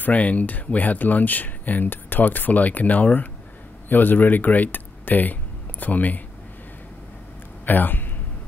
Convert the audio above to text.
Friend, we had lunch and talked for like an hour. It was a really great day for me. Yeah.